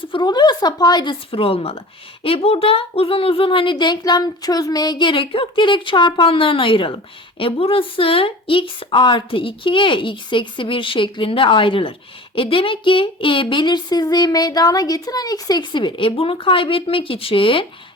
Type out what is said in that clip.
0 oluyorsa payda 0 olmalı. Burada uzun uzun hani denklem çözmeye gerek yok. Direkt çarpanlarını ayıralım. Burası x artı 2'ye x eksi 1 şeklinde ayrılır. Demek ki belirsizliği meydana getiren x eksi 1. Bunu kaybetmek için